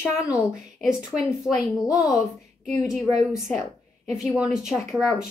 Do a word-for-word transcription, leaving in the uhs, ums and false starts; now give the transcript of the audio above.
Channel is Twin Flame Love, Goody Rosehill, if you want to check her out.